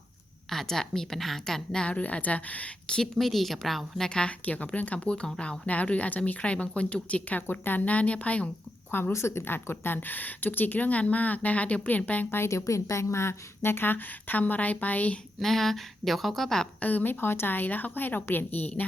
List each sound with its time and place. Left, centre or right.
0.5 s a woman's voice: centre
1.9 s speech: left
2.8 s a woman's voice: centre
3.2 s speech: centre
4.4 s speech: left
7.5 s a woman's voice: left
7.9 s speech: left
8.9 s a woman's voice: left
9.1 s a woman's voice: left
12.5 s a woman's voice: left
15.4 s speech: centre
16.8 s a woman's voice: left